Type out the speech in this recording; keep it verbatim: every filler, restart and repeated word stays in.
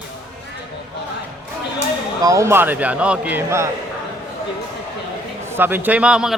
ကောင်းပါတယ်ဗျာနော်ကေမစာပင်ချိန်မမ။